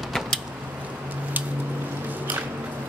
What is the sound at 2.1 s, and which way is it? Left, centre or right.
Squish, right.